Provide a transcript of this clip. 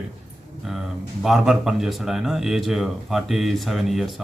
Barber పనిచేస్తాడు ఆయన. Age 47 years.